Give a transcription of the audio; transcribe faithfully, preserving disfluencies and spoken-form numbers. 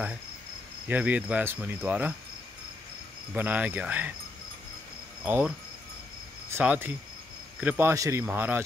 है। यह वेद व्यास मुनि द्वारा बनाया गया है और साथ ही कृपा श्री महाराज।